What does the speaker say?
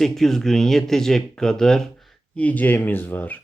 8 gün yetecek kadar yiyeceğimiz var.